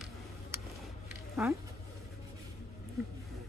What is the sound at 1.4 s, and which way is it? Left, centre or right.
Speech, centre.